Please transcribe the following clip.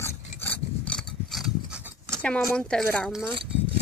Siamo a Monte Prama.